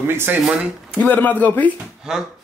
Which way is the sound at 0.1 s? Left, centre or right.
Right.